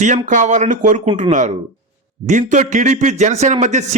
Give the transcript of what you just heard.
CM కావాలని కోరుకుంటున్నారు. దీంతో టీడీపీ జనసేన మధ్య.